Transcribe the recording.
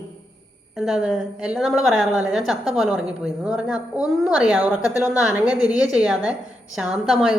എന്താ അത്? എല്ലാം നമ്മൾ പറയാറുള്ളതല്ലേ, ഞാൻ ചത്ത പോലെ ഉറങ്ങിപ്പോയി എന്ന് പറഞ്ഞാൽ ഒന്നും അറിയാതെ, ഉറക്കത്തിലൊന്നും അനങ്ങ തിരികെ ചെയ്യാതെ ശാന്തമായി.